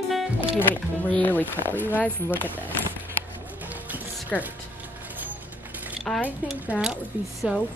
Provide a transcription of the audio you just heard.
Okay, wait, really quickly, you guys, look at this skirt. I think that would be so